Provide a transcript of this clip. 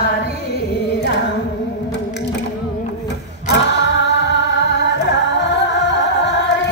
아리랑.